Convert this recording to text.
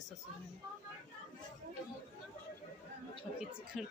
Satılıyor. Paketi 40.